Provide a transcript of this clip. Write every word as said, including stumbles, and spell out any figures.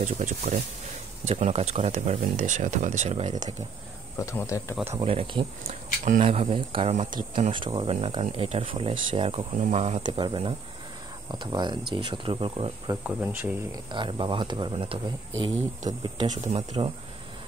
যোগাযোগ করে যে কোনো কাজ করাতে পারবেন দেশে অথবা দেশের বাইরে থেকে। প্রথমত একটা কথা বলে রাখি, অন্যায়ভাবে কারো মাতৃত্ব নষ্ট করবেন না, কারণ এটার ফলে সে আর কখনো মা হতে পারবে না, অথবা যেই শত্রুর উপর প্রয়োগ করবেন সেই আর বাবা হতে পারবে না। তবে এই তদবিরটা শুধুমাত্র